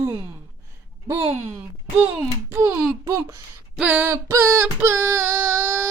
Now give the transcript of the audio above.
Boom. Boom. Boom. Boom. Boom. Boom. Boom. Boom.